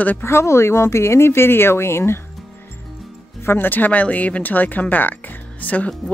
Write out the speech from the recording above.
So there probably won't be any videoing from the time I leave until I come back. So